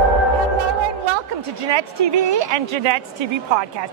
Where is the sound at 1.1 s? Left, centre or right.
Right.